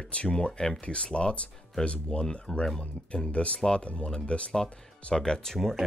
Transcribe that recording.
Two more empty slots. There's one RAM in this slot and one in this slot. So I got two more.